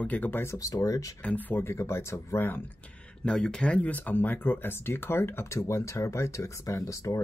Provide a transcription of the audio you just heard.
4 gigabytes of storage and 4 gigabytes of RAM. Now you can use a micro SD card up to 1 terabyte to expand the storage.